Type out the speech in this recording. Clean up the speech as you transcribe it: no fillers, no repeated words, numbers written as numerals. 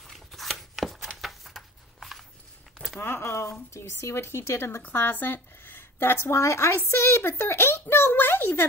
Uh-oh. Do you see what he did in the closet? That's why I say, but there ain't no way that